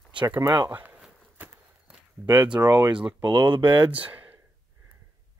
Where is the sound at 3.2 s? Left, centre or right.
Right.